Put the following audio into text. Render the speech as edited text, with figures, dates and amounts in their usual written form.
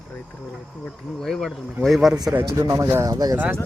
ರೈತರು ಬರ್ಬೇಕು, ಬಟ್ ಹಿಂಗೆ ಒಯ್ಬಾರ್ದು. ಒಯ್ಬಾರ್ದು ಸರ್. ಆ್ಯಕ್ಚುಲಿ ನನಗೆ ಅದಾಗ ಸರ್.